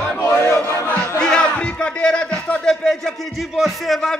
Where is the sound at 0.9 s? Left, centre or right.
Centre.